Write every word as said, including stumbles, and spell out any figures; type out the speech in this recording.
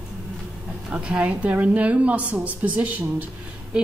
Okay, there are no muscles positioned.